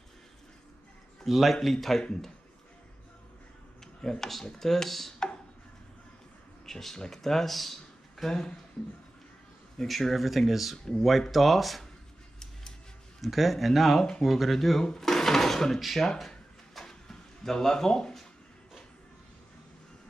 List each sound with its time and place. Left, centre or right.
1.2 s speech: centre
3.8 s speech: centre
6.6 s speech: centre
8.3 s speech: centre
9.8 s speech: centre
13.2 s speech: centre
14.8 s speech: centre
16.8 s a sound: centre